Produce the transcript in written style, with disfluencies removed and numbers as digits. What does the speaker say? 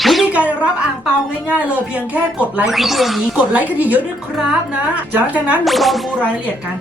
วิธีการรับอั่งเปาง่ายๆเลยเพียงแค่กดไลค์คลิปวิดีโอนี้กดไลค์กันเยอะๆด้วยครับนะจากนั้นรอดูรายละเอียดการ